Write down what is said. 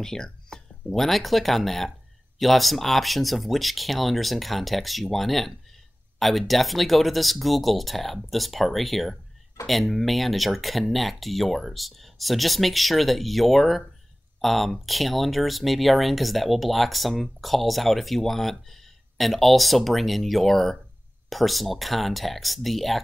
Here. When I click on that, you'll have some options of which calendars and contacts you want in. I would definitely go to this Google tab, this part right here, and manage or connect yours. So just make sure that your calendars maybe are in, because that will block some calls out if you want, and also bring in your personal contacts. The